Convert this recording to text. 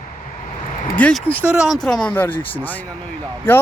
Genç kuşları antrenman vereceksiniz. Aynen öyle abi. Ya.